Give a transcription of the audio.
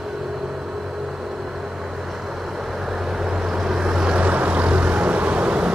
(no speech)